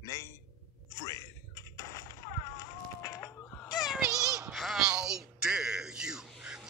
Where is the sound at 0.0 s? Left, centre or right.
Left.